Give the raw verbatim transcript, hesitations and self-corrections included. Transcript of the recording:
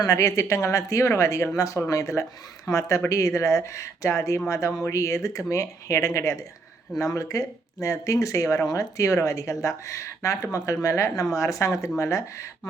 நிறைய திட்டங்கள்லாம் தீவிரவாதிகள் தான் சொல்லணும் இதில். மற்றபடி இதில் ஜாதி, மதம், மொழி எதுக்குமே இடம் கிடையாது. நம்மளுக்கு தீங்கு செய்ய வரவங்க தீவிரவாதிகள் தான். நாட்டு மக்கள் மேலே, நம்ம அரசாங்கத்தின் மேலே.